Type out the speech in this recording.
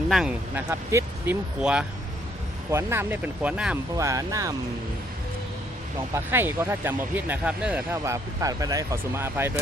นั่งนะครับติดริมขัว ขัวน้ำเนี่ยเป็นขัวน้ำเพราะว่าน้ำ หนองปลาไข่ก็ถ้าจำบ่ผิดนะครับเนอะถ้าว่าผิดพลาดไปไดขอสุมาอภัยโดย